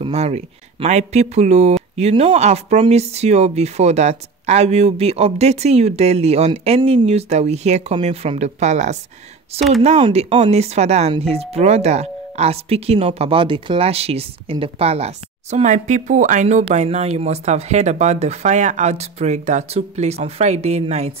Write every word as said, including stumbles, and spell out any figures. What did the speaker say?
Marry. My people, oh, you know I've promised you all before that I will be updating you daily on any news that we hear coming from the palace. So now the Ooni's father and his brother are speaking up about the clashes in the palace. So my people, I know by now you must have heard about the fire outbreak that took place on Friday night.